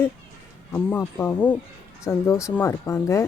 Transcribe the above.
அம்மா அப்பாவும் சந்தோஷமாக இருப்பாங்க.